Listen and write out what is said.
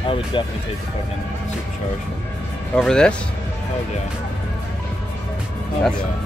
I would definitely take the fucking supercharged. Over this? Hell yeah. Hell yeah.